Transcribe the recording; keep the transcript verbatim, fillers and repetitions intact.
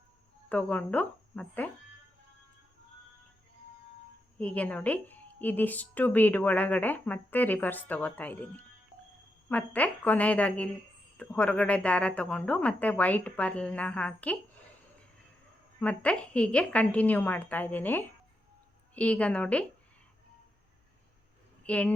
ತಗೊಂಡು ಮತ್ತು ಹೀಗೆ ನೋಡಿ, ಇದಿಷ್ಟು ಬೀಡ್ ಒಳಗಡೆ ಮತ್ತೆ ರಿವರ್ಸ್ ತಗೋತಾ ಇದ್ದೀನಿ. ಮತ್ತು ಕೊನೆಯದಾಗಿ ಹೊರಗಡೆ ದಾರ ತಗೊಂಡು ಮತ್ತು ವೈಟ್ ಪರ್ಲ್ನ ಹಾಕಿ ಮತ್ತು ಹೀಗೆ ಕಂಟಿನ್ಯೂ ಮಾಡ್ತಾ ಇದ್ದೀನಿ. ಈಗ ನೋಡಿ, ಎಂಡ್.